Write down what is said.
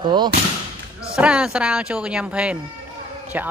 គោស្រាលស្រាលចូលកញ្ញាំភេន។